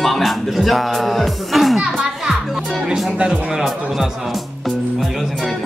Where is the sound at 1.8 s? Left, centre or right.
Centre.